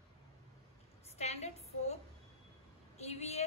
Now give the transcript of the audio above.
Standard 4 EVS.